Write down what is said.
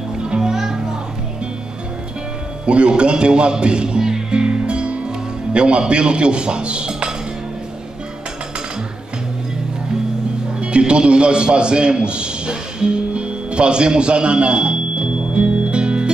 O meu canto é um apelo. É um apelo que eu faço. Que todos nós fazemos. Fazemos a Naná.